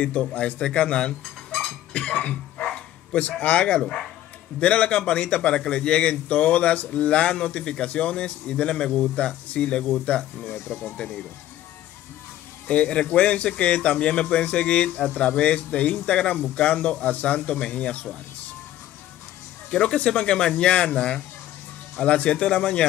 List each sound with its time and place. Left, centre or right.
0.0 s a man's voice: left
12.6 s a man's voice: centre
19.7 s a man's voice: centre